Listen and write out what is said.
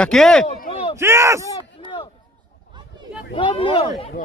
Geh! Schieß!